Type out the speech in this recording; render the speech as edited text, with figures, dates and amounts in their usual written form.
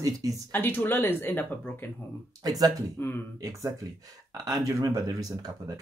It is. And it will always end up a broken home. Exactly. Exactly. And you remember the recent couple that